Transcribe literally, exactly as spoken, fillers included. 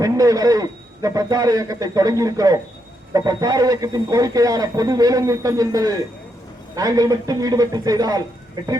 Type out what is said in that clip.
சென்னை வரை இந்த பிரச்சார இயக்கத்தை தொடங்கி இருக்கிறோம். இந்த பிரச்சார இயக்கத்தின் கோரிக்கையான பொது வேலை நிறுத்தம் என்பது நாங்கள் மட்டும் ஈடுபட்டு செய்தால் வெற்றி.